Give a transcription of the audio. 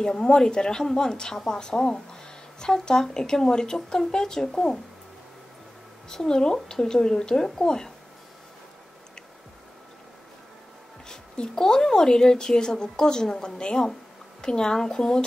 옆머리들을 한번 잡아서 살짝 애교머리 조금 빼주고 손으로 돌돌돌돌 꼬아요. 이 꼬은 머리를 뒤에서 묶어주는 건데요. 그냥 고무줄